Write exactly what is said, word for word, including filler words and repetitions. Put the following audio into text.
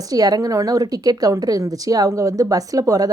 First இறங்குனோடனே ஒரு ticket counter இருந்துச்சு. அவங்க வந்து பஸ்ஸில் போகிறதா.